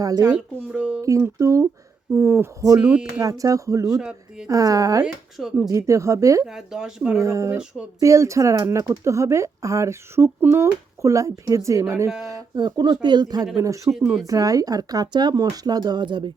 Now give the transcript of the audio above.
ডালে চাল কুমড়ো, কিন্তু হলুদ, কাঁচা হলুদ আর দিতে হবে, প্রায় 10-12 রকমের সবজি। তেল ছাড়া রান্না করতে হবে। আর শুকনো খোলায় ভেজে, মানে কোনো তেল থাকবে না, শুকনো ড্রাই আর কাঁচা মশলা দেওয়া যাবে।